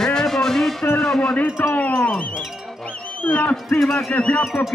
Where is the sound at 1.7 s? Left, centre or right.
Left.